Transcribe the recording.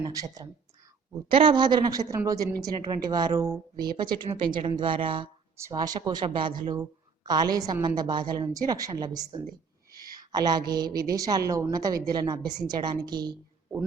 నక్షత్రం. ఉత్తరాభాద్ర నక్షత్రంలో జన్మించినటువంటి వారు వేప చెట్టును పెంచడం ద్వారా శ్వాసకోశ బాధలు, కాలేయ సంబంధ బాధల నుంచి రక్షణ లభిస్తుంది. అలాగే విదేశాల్లో ఉన్నత విద్యలను అభ్యసించడానికి.